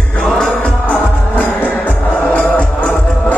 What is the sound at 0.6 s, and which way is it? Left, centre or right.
Music, left.